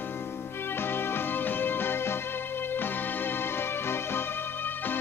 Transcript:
(no speech)